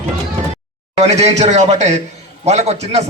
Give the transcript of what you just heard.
ఇవన్నీ చేయించారు కాబట్టి వాళ్ళకు చిన్న.